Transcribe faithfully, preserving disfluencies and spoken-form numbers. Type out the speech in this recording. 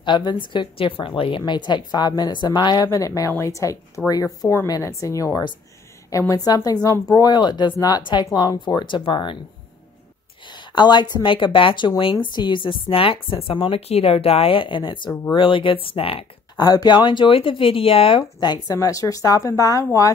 Ovens cook differently. It may take five minutes in my oven. It may only take three or four minutes in yours. And when something's on broil, it does not take long for it to burn. I like to make a batch of wings to use as snacks since I'm on a keto diet, and it's a really good snack. I hope y'all enjoyed the video. Thanks so much for stopping by and watching.